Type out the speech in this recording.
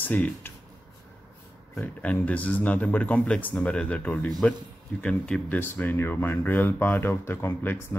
See it, right? And this is nothing but a complex number, as I told you, but you can keep this way in your mind. Real part of the complex